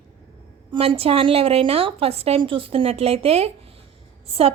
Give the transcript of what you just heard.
మన ఛానల్ ఎవరైనా first time చూస్తున్నట్లయితే.